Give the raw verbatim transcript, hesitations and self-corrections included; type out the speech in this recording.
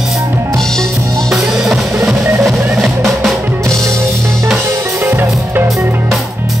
(no speech)